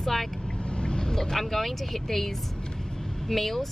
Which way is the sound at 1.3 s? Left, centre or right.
Centre.